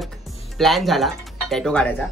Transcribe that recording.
Plan झाला tattoo काढायचा.